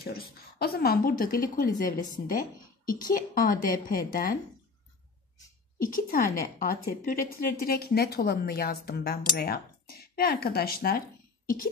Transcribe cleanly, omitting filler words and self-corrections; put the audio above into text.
O zaman burada glikoliz evresinde 2 ADP'den 2 tane ATP üretilir. Direkt net olanını yazdım ben buraya. Ve arkadaşlar 2